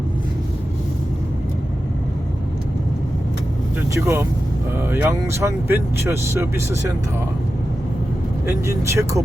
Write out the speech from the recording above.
지금 양산 벤처 서비스 센터 엔진 체크.